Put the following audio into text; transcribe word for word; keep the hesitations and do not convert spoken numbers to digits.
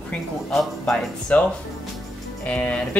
Crinkle up by itself. And if